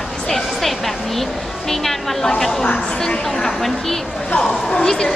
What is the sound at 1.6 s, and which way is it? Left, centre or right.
A woman's voice, centre.